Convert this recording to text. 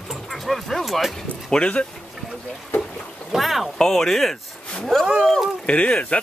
That's what it feels like. What is it? Wow. Oh, it is. Woo! It is.